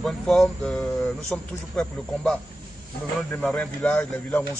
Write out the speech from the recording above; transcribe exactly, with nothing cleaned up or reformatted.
Bonne forme, euh, nous sommes toujours prêts pour le combat. Nous venons de démarrer un village, les villages vont.